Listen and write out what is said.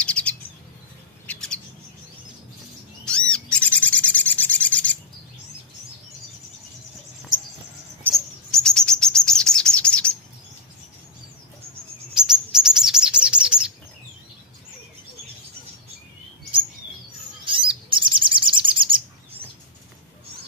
(no speech)